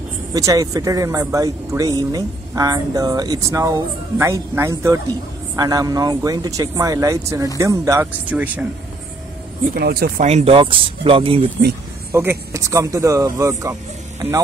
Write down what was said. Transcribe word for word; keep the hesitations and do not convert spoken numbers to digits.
which I fitted in my bike today evening, and uh, it's now night nine thirty, and I'm now going to check my lights in a dim dark situation. You can also find dogs vlogging with me. Okay, let's come to the workup. And now